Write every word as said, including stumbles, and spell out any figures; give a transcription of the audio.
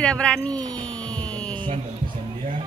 Sudah berani. Pesan dan pesan dia.